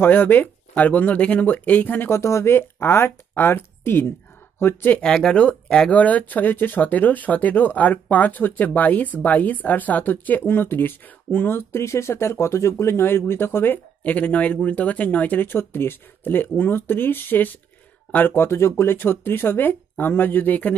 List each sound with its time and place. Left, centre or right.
0.0 s speech: left
4.9 s speech: centre